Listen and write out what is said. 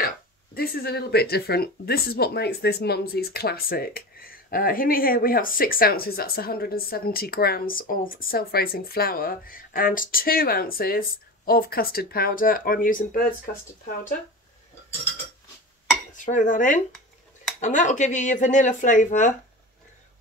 Now, this is a little bit different. This is what makes this Mumsie's classic. In here we have 6 ounces, that's 170 grams of self-raising flour and 2 ounces of custard powder. I'm using Bird's custard powder. Throw that in, and that will give you your vanilla flavour.